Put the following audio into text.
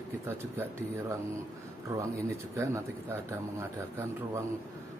Kita juga di ruang ini juga nanti kita ada mengadakan ruang.